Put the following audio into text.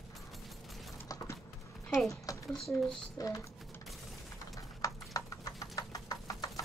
Hey, this is the.